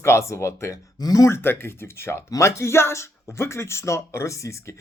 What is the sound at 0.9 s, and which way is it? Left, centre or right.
Speech, left.